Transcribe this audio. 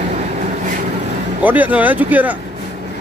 Có điện rồi đấy chú Kiên ạ.